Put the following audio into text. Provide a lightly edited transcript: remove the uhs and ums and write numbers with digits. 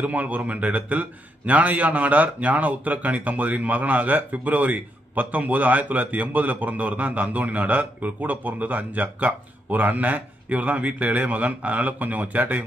பெருமாள்புரம் என்ற இடத்தில் ஞானையா நாடார் ஞான உத்தரக்கணி தம்பதியின் மகனாக பிப்ரவரி 19, 1980 பிறந்தவர் தான் இந்த அந்தோணி நாடார். இவர் கூட பிறந்தது 5 அக்கா, ஒரு அண்ணன். இவர் தான் வீட்டில் இளைய மகன். அதனால கொஞ்சம் சேட்டையும்